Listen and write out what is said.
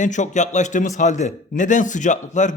En çok yaklaştığımız halde neden sıcaklıklar